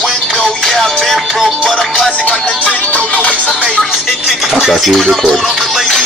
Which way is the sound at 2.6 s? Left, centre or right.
Left.